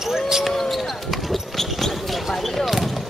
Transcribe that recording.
La que lo parió.